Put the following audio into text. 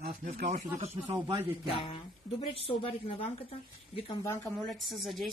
Аз днеска още докато ми се обади тя. Да. Добре, че се обадих на Ванката. Викам, Ванка, моля ти се за 10.